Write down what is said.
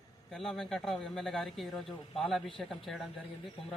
Tellam Venkatrao MLA గారికి ఈరోజు పాలాభిషేకం చేయడం జరిగింది.